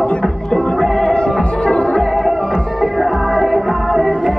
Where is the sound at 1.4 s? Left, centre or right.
Left.